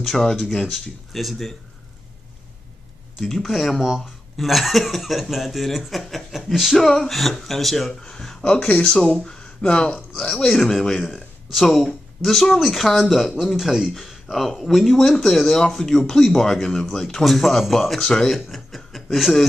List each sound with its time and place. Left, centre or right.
0.0 s speech: centre
3.2 s speech: centre; by 9.9 s left
9.9 s speech: centre
15.0 s speech: centre
18.3 s speech: centre